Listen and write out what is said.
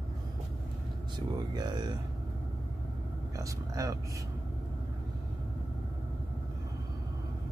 See what we got here. Got some apps.